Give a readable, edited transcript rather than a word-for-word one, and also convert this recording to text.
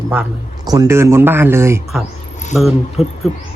บ้านเลย คนเดินบนบ้านเลย ครับ เดินพึบพึบ